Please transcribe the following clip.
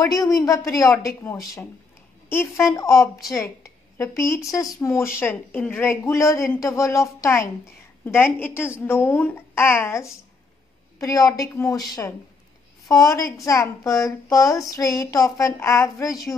What do you mean by periodic motion? If an object repeats its motion in regular interval of time, then it is known as periodic motion. For example, pulse rate of an average